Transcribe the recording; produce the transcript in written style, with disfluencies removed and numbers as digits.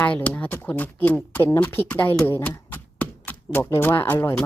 เลยนะคะ ทุกคนกินเป็นน้ำพริกได้เลยนะ บอกเลยว่าอร่อย